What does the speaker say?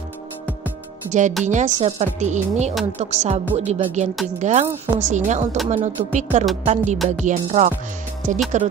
Jadinya seperti ini untuk sabuk di bagian pinggang, fungsinya untuk menutupi kerutan di bagian rok. Jadi